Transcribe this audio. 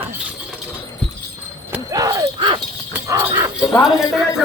కాలు గట్టిగా.